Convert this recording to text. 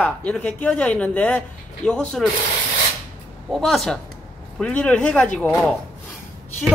이렇게 끼워져 있는데 이 호스를 뽑아서 분리를 해 가지고.